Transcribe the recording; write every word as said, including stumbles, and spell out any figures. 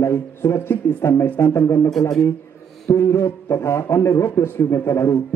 सुरक्षित स्थानमा स्थानान्तरण गर्नको लागि ट्विन रोप तथा अन्य रोप रेस्क्यु मेथडहरू।